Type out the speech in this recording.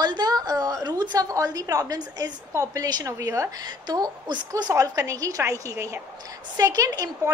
All the roots of all the problems is population over here, तो उसको solve करने की ट्राई की गई है। सेकेंड।